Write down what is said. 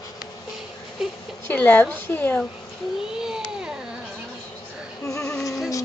She loves you. Yeah.